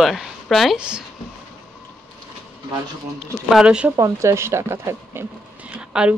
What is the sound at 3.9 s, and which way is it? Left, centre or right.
Speech, right.